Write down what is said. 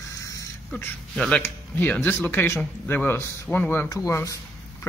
Good. Yeah, like here in this location, there was one worm, two worms.